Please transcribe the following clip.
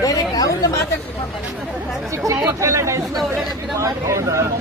ಅವ್ರನ್ನ ಮಾತಾಡ್ಸಿ. ಚಿಕ್ಕ ಚಿಕ್ಕ ಮಕ್ಕಳೆಲ್ಲ ಒಳ್ಳೊಳ್ಳೆ ಫಿಲಮ್.